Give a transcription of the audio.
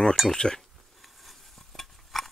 Макнувся.